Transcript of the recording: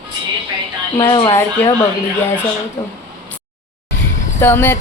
મારા વાળ કેવા બગડી ગયા છે હવે તો. અમે.